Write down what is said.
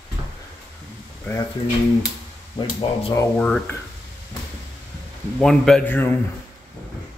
Bathroom, light bulbs all work. One bedroom.